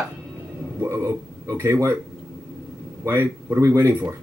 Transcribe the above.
Okay, why, what are we waiting for?